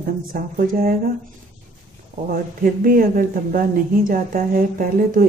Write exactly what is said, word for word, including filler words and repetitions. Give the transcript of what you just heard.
एकदम साफ़ हो जाएगा। और फिर भी अगर धब्बा नहीं जाता है, पहले तो।